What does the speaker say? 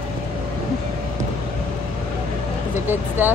Is it good stuff?